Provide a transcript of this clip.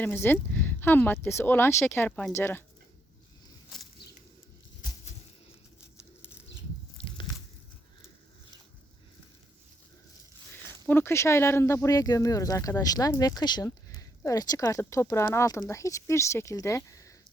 Ham maddesi olan şeker pancarı. Bunu kış aylarında buraya gömüyoruz arkadaşlar ve kışın böyle çıkartıp toprağın altında hiçbir şekilde